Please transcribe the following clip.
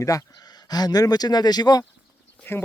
늘 멋진 날 되시고 행복.